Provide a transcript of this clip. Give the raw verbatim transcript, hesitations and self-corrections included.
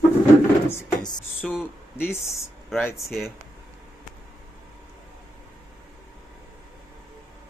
As you can see. So this right here.